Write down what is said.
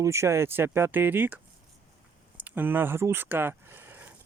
Получається, п'ятий рік, нагрузка.